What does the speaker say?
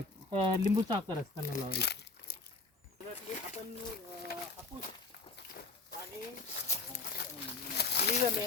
लिंबूचा आकार असताना लावायची. आपण हापूस आणि.